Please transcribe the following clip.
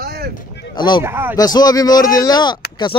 الله أكبر. بس هو بما يرضي الله. كسر.